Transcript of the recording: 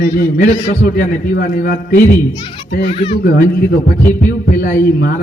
જે મેળક કસોટિયાને પીવાની વાત કરી, તે કીધું કે અંજલી તો પછી પીવું, પેલા એ મારા.